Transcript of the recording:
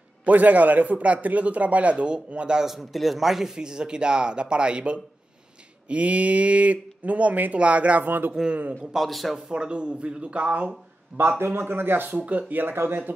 Pois é, galera, eu fui pra Trilha do Trabalhador, uma das trilhas mais difíceis aqui da Paraíba. E no momento lá, gravando com o pau de selfie fora do vidro do carro, bateu numa cana de açúcar e ela caiu dentro.